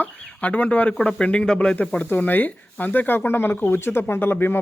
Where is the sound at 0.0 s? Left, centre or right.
Centre.